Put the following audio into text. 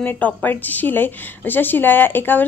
Top पार्टची शिलाई, अशा शिलाया एकावर.